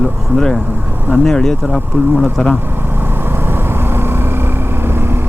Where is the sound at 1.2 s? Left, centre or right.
Centre.